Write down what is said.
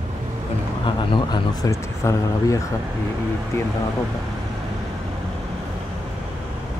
Bueno, a no ser que salga la vieja y tienda la ropa.